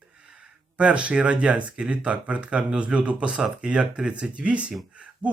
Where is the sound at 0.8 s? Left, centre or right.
Right.